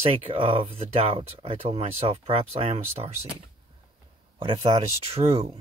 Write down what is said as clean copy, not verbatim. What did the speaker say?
Sake of the doubt, I told myself, perhaps I am a starseed. But if that is true,